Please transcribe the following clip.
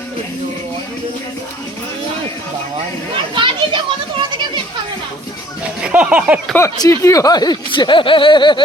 করছি কি হয়েছে?